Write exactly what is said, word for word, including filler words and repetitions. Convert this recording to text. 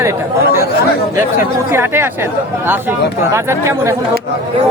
এটা ব্যবসা প্রতি হাটে আসেন? বাজার কেমন এখন?